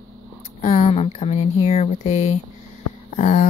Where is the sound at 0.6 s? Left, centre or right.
Left.